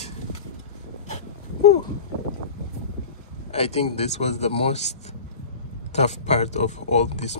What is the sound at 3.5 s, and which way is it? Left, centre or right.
Speech, centre.